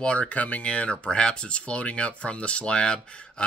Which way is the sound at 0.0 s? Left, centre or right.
Left.